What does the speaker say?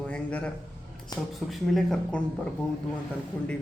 ಹೆಂಗಾರ ಸ್ವಲ್ಪ ಸೂಕ್ಷ್ಮಲೇ ಕರ್ಕೊಂಡು ಬರ್ಬೋದು ಅಂತ ಅಂದ್ಕೊಂಡಿವಿ.